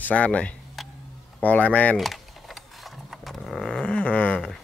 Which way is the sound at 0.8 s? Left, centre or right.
Centre.